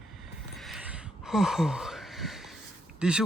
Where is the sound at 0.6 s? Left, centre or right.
Centre.